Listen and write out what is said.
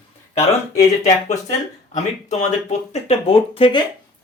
কারণ এই যে ট্যাগ কোশ্চেন আমি তোমাদের প্রত্যেকটা বোর্ড থেকে।